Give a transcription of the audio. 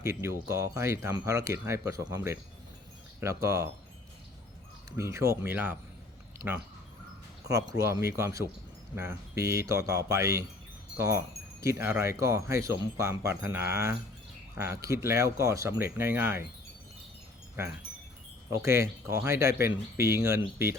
กิจอยู่ก็ให้ทำภารกิจให้ประสบความสำเร็จ แล้วก็ มีโชคมีลาภ เนาะ ครอบครัวมีความสุขนะปีต่อๆไป ก็คิดอะไรก็ให้สมความปรารถนา คิดแล้วก็สำเร็จง่ายๆ นะ โอเค ขอให้ได้เป็นปีเงินปี